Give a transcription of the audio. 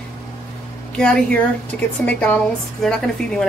Get out of here to get some McDonald's because they're not going to feed me when